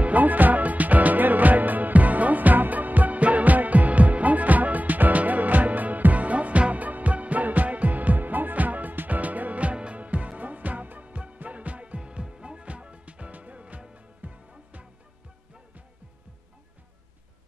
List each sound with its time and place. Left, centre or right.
0.0 s music: right